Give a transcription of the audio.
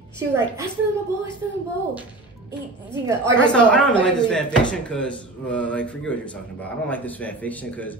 She was like, I spit in my bowl, I spit in my bowl. First off, I don't even like this fan fiction because, like, forget what you're talking about. I don't like this fan fiction because